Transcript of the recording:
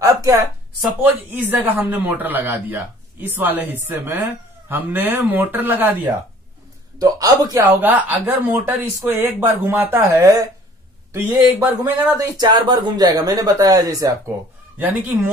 अब क्या है, सपोज इस जगह हमने मोटर लगा दिया, इस वाले हिस्से में हमने मोटर लगा दिया, तो अब क्या होगा, अगर मोटर इसको एक बार घुमाता है तो ये एक बार घूमेगा ना, तो ये चार बार घूम जाएगा, मैंने बताया जैसे आपको, यानी कि।